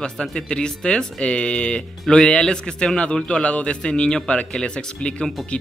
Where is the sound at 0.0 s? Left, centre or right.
Centre.